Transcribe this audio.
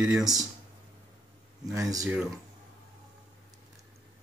Experience 90.